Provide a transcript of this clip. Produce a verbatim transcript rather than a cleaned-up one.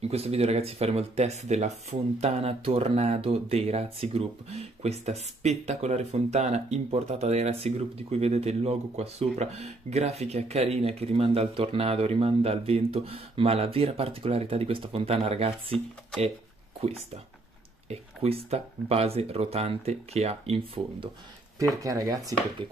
In questo video, ragazzi, faremo il test della fontana Tornado dei Razzi Group, questa spettacolare fontana importata dai Razzi Group di cui vedete il logo qua sopra, grafica carina che rimanda al tornado, rimanda al vento, ma la vera particolarità di questa fontana, ragazzi, è questa, è questa base rotante che ha in fondo. Perché, ragazzi? Perché